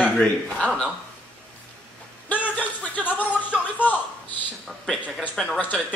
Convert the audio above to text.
Great. I don't know. No, no, don't switch it. I want to watch Johnny Fall. Son of a bitch, I gotta spend the rest of the day.